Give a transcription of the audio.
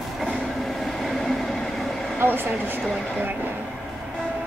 I wish I destroyed right now.